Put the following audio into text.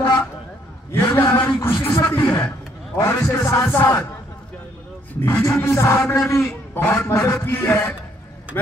ये भी हमारी खुशकिस्मती है। और इसके साथ साथ डीजीपी साहब ने भी बहुत मदद की है।